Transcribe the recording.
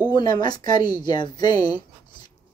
Una mascarilla de